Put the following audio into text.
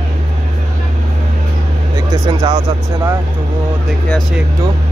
দেখতেছেন যাওয়া যাচ্ছে না, তবুও দেখে আসি একটু।